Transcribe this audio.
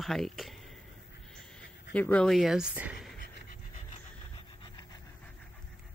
Hike. It really is.